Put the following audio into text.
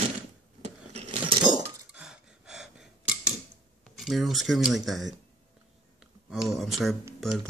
Oh! Man, don't scare me like that. Oh, I'm sorry, bud.